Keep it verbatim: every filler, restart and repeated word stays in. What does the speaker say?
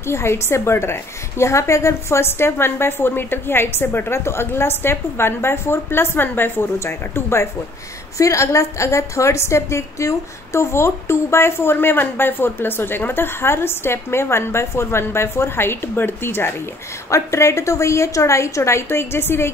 की हाइट से बढ़ रहा है। यहाँ पे अगर first step one by four metre की हाइट से बढ़ रहा है तो अगला step one by four plus one by four हो जाएगा, two by four. फिर अगला अगर थर्ड स्टेप देखती हूँ तो वो two by four में one by four plus हो जाएगा, मतलब हर स्टेप में one by four one by four height बढ़ती जा रही है। और ट्रेड तो वही है, चौड़ाई चौड़ाई तो एक जैसी रहेगी।